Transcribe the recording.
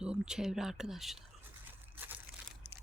Çevre arkadaşlar.